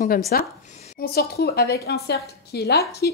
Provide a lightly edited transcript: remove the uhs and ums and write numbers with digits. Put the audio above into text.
Comme ça. On se retrouve avec un cercle qui est là, qui